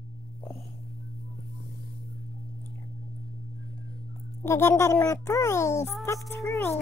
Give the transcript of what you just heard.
Gaganda ng mga toys, stuffed toys.